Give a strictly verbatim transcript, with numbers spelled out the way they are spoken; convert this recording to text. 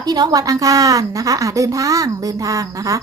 พี่น้องวันอังคารนะคะอ่าเดินทางเดินทางนะคะ